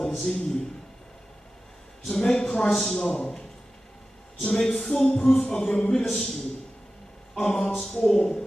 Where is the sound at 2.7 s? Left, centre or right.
Centre.